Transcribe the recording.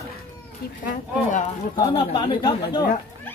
Sib pab kawg os.